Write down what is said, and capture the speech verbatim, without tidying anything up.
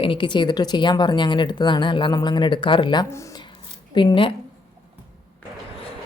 എനിക്ക് ചെയ്തിട്ട് ചെയ്യാൻ പറഞ്ഞ് അങ്ങനെ എടുത്തതാണ്, അല്ലാതെ നമ്മളങ്ങനെ എടുക്കാറില്ല. പിന്നെ.